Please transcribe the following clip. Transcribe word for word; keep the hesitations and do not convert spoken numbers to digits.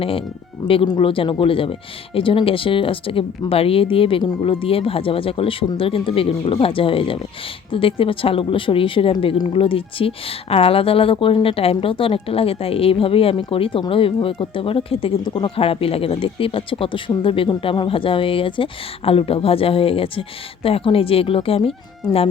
বেগুনগুলো যেন গলে যাবে। এই জন্য গ্যাসের আঁচটাকে বাড়িয়ে দিয়ে বেগুনগুলো দিয়ে ভাজা ভাজা করলে সুন্দর কিন্তু বেগুনগুলো ভাজা হয়ে যাবে। তো দেখতে পাচ্ছ আলুগুলো সরিয়ে সরিয়ে আমি বেগুনগুলো দিচ্ছি। আর আলাদা আলাদা করে নিলে টাইমটাও তো অনেকটা লাগে, তাই এইভাবেই আমি করি, তোমরাও এইভাবে করতে পারো, খেতে কিন্তু কোনো খারাপই লাগে না। দেখতেই পাচ্ছ কত সুন্দর বেগুনটা আমার ভাজা হয়ে গেছে, আলুটাও ভাজা হয়ে গেছে। তো এখন এই যে এগুলোকে আমি নামিয়ে।